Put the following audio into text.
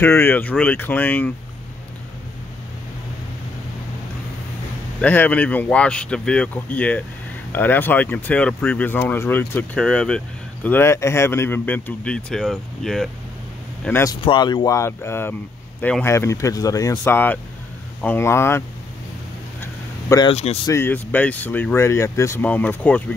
Interior is really clean. They haven't even washed the vehicle yet. That's how you can tell the previous owners really took care of it, because they haven't even been through detail yet. And that's probably why they don't have any pictures of the inside online. But as you can see, it's basically ready at this moment. Of course, we